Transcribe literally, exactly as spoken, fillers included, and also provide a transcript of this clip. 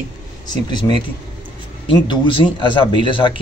Simplesmente induzem as abelhas a que